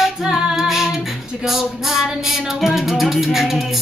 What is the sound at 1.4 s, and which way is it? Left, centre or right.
Music, centre.